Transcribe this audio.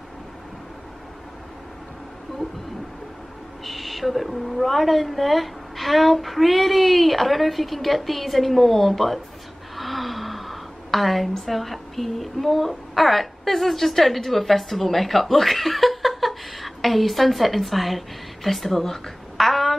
Ooh. Shove it right in there. How pretty! I don't know if you can get these anymore, but I'm so happy. More. Alright, this has just turned into a festival makeup look. A sunset inspired festival look.